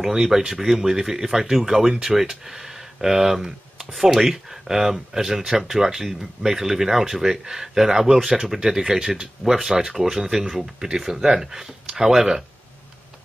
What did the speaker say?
On eBay to begin with. If I do go into it fully as an attempt to actually make a living out of it, then I will set up a dedicated website, of course, and things will be different then. However,